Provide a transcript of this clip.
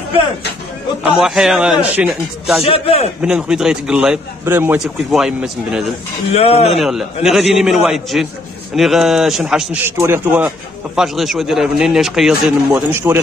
أمواحي، neccin ntetta bnadem xmi d ɣa itegg live, bnadem wa itakk bu ɣa yemma-s n bnadem. La. Niɣ la? Niɣ ad yini min wa yeǧǧin. Niɣ ca n ḥajet necc twariɣ tuɣa fajeɣ cwiya di live-nni, nniɣ-ac qa iyaziḍen mmuten, necc twariɣ.